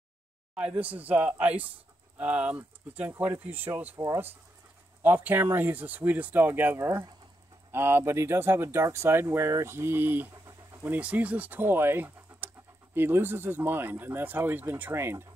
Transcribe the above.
Hi, this is Ice. He's done quite a few shows for us. Off camera, he's the sweetest dog ever. But he does have a dark side where when he sees his toy, he loses his mind, and that's how he's been trained.